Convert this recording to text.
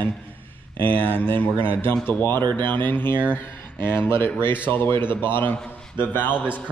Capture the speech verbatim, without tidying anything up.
And then we're gonna dump the water down in here and let it race all the way to the bottom. The valve is